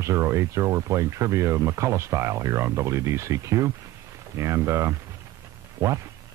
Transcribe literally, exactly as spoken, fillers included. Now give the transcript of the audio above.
Zero eight zero. We're playing trivia McCullough style here on W D C Q. And, uh, what?